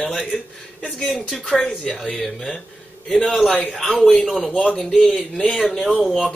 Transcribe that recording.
Like, it's getting too crazy out here, man. You know, like, I'm waiting on The Walking Dead, and they having their own Walking